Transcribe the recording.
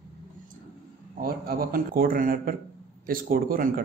और अब अपन code runner पर इस कोड को रन करते।